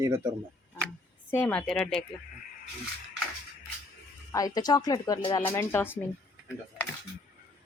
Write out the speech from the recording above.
29. Same ಆತೆ ರಡ್ಡೆಕ್ಲ. ಆಯ್ತು, chocolate ಕೊರ್ಲೆದಲ್ಲ Mentos ಮೀನ್.